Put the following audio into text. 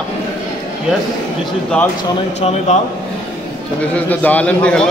Yes, this is dal, chane dal. So this is the dal and the halwa.